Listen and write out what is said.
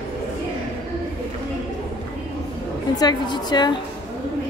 Więc jak widzicie,